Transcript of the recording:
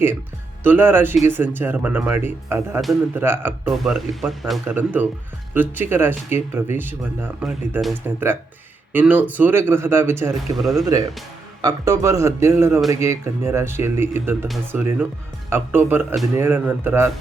ತುಲಾ ರಾಶಿಗೆ ಸಂಚಾರವನ್ನು ಮಾಡಿ ಅದಾದ ನಂತರ ಅಕ್ಟೋಬರ್ 24ರಂದು ವೃಶ್ಚಿಕ ರಾಶಿಗೆ ಪ್ರವೇಶವನ್ನು ಮಾಡಲಿದ್ದಾನೆ ಸ್ನೇಹಿತರೆ. ಇನ್ನು ಸೂರ್ಯಗ್ರಹದ ವಿಚಾರಕ್ಕೆ ಬರೋದಾದರೆ, ಅಕ್ಟೋಬರ್ 17ರವರೆಗೆ ಕನ್ಯಾ ರಾಶಿಯಲ್ಲಿ ಇದ್ದಂತಹ ಸೂರ್ಯನು ಅಕ್ಟೋಬರ್ 17ರ ನಂತರ.